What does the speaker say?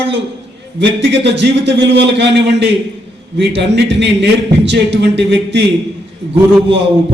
వాళ్ళు వ్యక్తిగత జీవిత విలువలు కానివ్వండి, వీటన్నిటినీ నేర్పించేటువంటి వ్యక్తి గురువు. ఆ.